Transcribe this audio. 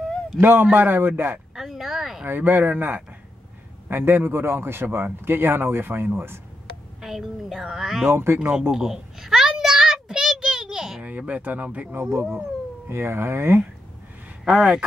Don't bother with that. I'm not. You better not. And then we go to Uncle Siobhan. Get your hand away from your nose. I'm not. Don't pick no boogle. I'm not picking it. Yeah, you better not pick no boogle. Yeah, eh? All right.